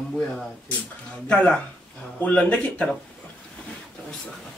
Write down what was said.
Tala, olandaki, tala.